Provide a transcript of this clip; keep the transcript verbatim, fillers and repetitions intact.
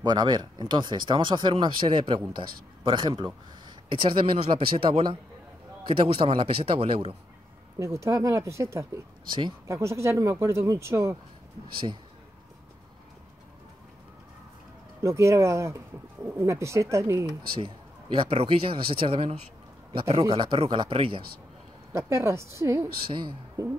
Bueno, a ver, entonces, te vamos a hacer una serie de preguntas. Por ejemplo, ¿echas de menos la peseta, abuela? ¿Qué te gusta más, la peseta o el euro? Me gustaba más la peseta. ¿Sí? La cosa que ya no me acuerdo mucho. Sí. Lo que era una peseta ni... Sí. ¿Y las perruquillas las echas de menos? Las perrucas, las perrucas, las perrillas. Las perras, sí. Sí.